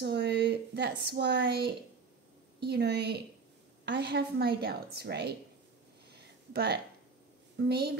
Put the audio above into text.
So that's why, you know, I have my doubts, right? But maybe.